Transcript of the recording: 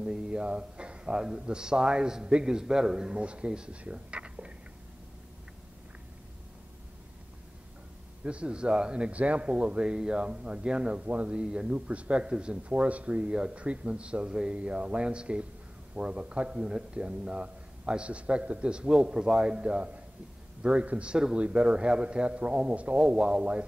The size, big is better in most cases here. This is an example of again, of one of the new perspectives in forestry treatments of a landscape or of a cut unit, and I suspect that this will provide very considerably better habitat for almost all wildlife.